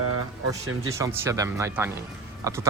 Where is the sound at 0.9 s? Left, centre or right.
Centre.